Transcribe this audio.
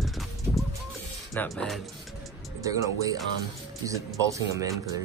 Not bad. They're gonna wait on bolting them in because they're